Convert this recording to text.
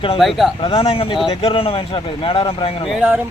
బయట ప్రధానంగా మీకు దగ్గరలో ఉన్న వైన్ షాప్ ఇది మేడారం ప్రాంగణంలో. మేడారం.